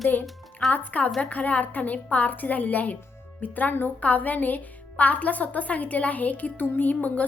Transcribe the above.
आज काव्या खऱ्या अर्थाने पार्थची झालेली आहे. मित्रांनो, काव्याने पार्थला स्वतः सांगितलेलं आहे की तुम्ही.